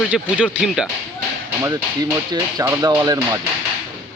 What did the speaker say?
যে পুজোর থিমটা? আমাদের থিম হচ্ছে চার দেওয়ালের মাঝে।